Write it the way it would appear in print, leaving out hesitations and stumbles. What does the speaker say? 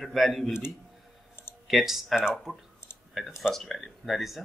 Value will be gets an output by the first value. That is the